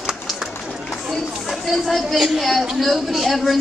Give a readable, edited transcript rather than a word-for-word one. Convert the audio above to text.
Since I've been here, nobody ever.